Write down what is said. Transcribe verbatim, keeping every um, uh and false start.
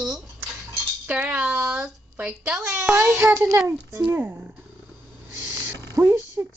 Girls, we're going. I had an idea. We should.